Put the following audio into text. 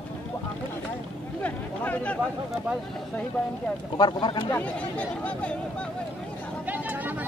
ᱚᱱᱟ ᱜᱮ ᱡᱩᱫᱤ ᱵᱟᱭ ᱥᱟᱵ ᱵᱟᱭ ᱥᱟᱹᱦᱤ ᱵᱟᱭ ᱮᱢ ᱠᱮᱭᱟ᱾ ᱠᱚᱵᱷᱟᱨ ᱠᱚᱵᱷᱟᱨ ᱠᱟᱱ ᱜᱮᱭᱟ᱾